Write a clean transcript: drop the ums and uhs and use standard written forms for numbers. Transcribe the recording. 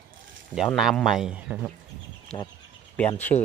เดี๋ยวนามใหม่นะครับ เปลี่ยนชื่อ